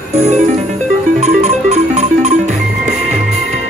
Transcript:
(no speech)